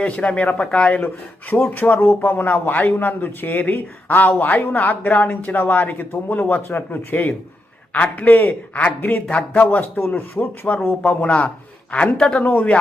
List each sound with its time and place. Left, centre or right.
0.0 s speech: left
9.2 s speech: centre
10.0 s speech: left
10.6 s speech: left
12.4 s speech: left